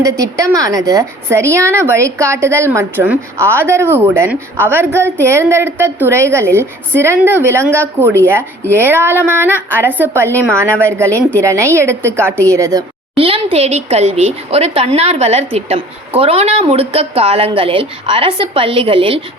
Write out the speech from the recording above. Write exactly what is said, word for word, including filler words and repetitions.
இந்த திட்டமானது சரியான வழிகாட்டுதல் மற்றும் ஆதரவுடன் அவர்கள் தேர்ந்தெடுத்த துறைகளில் சிறந்து விளங்கக்கூடிய ஏராளமான அரசு பள்ளி மாணவர்களின் திறனை எடுத்துக்காட்டுகிறது. இல்லம் தேடி கல்வி ஒரு தன்னார்வலர் திட்டம். கொரோனா முடக்க காலங்களில் அரசு பள்ளிகளில்.